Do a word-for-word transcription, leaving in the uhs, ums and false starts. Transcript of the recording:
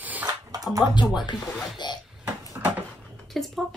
A bunch of white people like that. Kidz Bop.